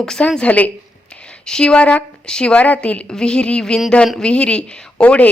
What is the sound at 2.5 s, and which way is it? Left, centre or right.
Speech, left.